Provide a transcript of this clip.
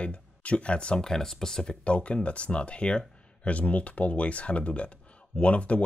To add some kind of specific token that's not here, there's multiple ways how to do that. One of the